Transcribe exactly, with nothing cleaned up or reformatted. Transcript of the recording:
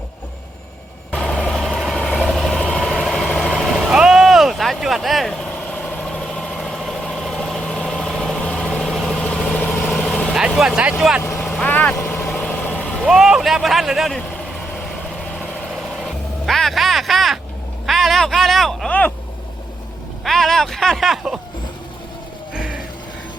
โอ้สายจวดเลย สายจวดสายจวดมา โอ้แรงมาทันเลยเดี๋ยวนี้ ฆ่าฆ่าฆ่าฆ่าแล้วฆ่าแล้วโอ้ ฆ่าแล้วฆ่าแล้ว